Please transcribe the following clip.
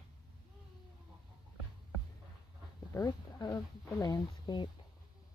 The birth of the landscape.